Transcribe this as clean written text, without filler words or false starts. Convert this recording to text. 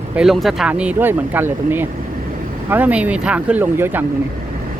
ไปลงสถานีด้วยเหมือนกันเลยตรงนี้ เอาทำไมมีทางขึ้นลงเยอะจังตรงนี้